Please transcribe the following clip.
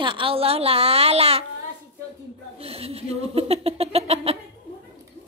Ya Allah lala.